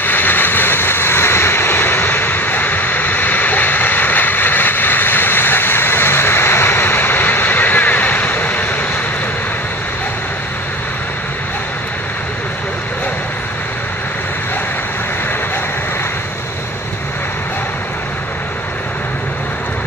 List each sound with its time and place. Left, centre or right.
0.0 s vehicle: left